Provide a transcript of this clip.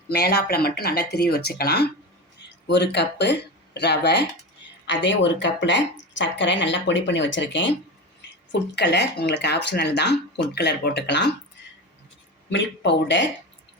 மேலாப்பில் மட்டும் நல்லா திருவி வச்சுக்கலாம். ஒரு கப்பு ரவை, அதே ஒரு கப்பில் சர்க்கரை நல்லா பொடி பண்ணி வச்சுருக்கேன். ஃபுட் கலர் உங்களுக்கு ஆப்ஷனல் தான், ஃபுட் கலர் போட்டுக்கலாம். Milk powder.